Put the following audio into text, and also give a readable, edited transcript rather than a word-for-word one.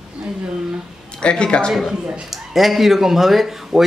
এই জন্য একই কাজ করা, একই রকম ভাবে। ওই।